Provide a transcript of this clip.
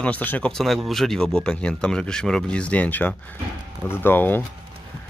Strasznie kopcone, jakby żeliwo było pęknięte, tam żeśmy robili zdjęcia od dołu.